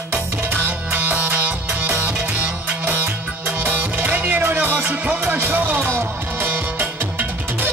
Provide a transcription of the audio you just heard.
En yeni oynaması Kobra Show.